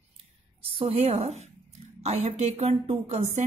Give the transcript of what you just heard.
So here I have taken two concentric.